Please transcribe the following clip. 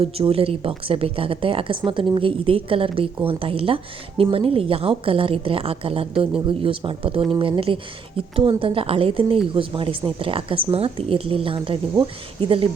Jewellery ಬಾಕ್ಸೇ ಬೇಕಾಗುತ್ತೆ. ಅಕಸ್ಮಾತ್ ನಿಮಗೆ ಇದೇ ಕಲರ್ ಬೇಕು ಅಂತ ಇಲ್ಲ, ನಿಮ್ಮ ಮನೇಲಿ ಯಾವ ಕಲರ್ ಇದ್ದರೆ ಆ ಕಲರ್ದು ನೀವು ಯೂಸ್ ಮಾಡ್ಬೋದು. ನಿಮ್ಮ ಮನೇಲಿ ಇತ್ತು ಅಂತಂದರೆ ಹಳೇದನ್ನೇ ಯೂಸ್ ಮಾಡಿ ಸ್ನೇಹಿತರೆ. ಅಕಸ್ಮಾತ್ ಇರಲಿಲ್ಲ ಅಂದರೆ ನೀವು ಇದರಲ್ಲಿ.